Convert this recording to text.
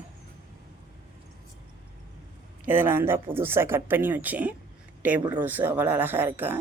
இதெல்லாம் வந்து புதுசாக கட் பண்ணி வச்சேன். டேபிள் ரோஸு அவ்வளோ அழகாக இருக்கா.